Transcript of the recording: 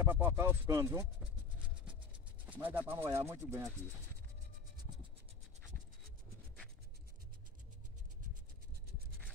É para pocar os canos, viu? Mas dá para molhar muito bem aqui.